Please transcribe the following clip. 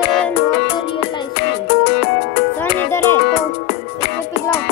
Not a real ice cream. सन इधर है तो इसे पिघलाओ।